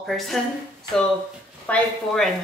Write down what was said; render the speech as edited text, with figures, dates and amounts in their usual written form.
Person. So 5'4" and